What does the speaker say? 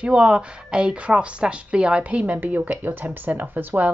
If you are a CraftStash VIP member, you'll get your 10% off as well.